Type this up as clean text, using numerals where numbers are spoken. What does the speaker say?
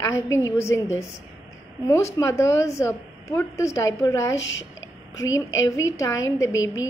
I have been using this. Most mothers put this diaper rash cream every time the baby